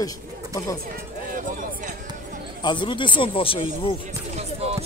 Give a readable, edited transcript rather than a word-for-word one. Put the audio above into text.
Od was. A z Rudy sōm wasze i dwōch.